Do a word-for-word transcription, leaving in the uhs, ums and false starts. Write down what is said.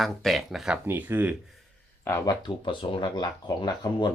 างแตกนะครับ นี่คือ อ่าวัตถุประสงค์หลักๆ ของนักคำนวณ